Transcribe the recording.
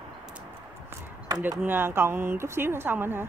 Mình được còn chút xíu nữa xong anh hả?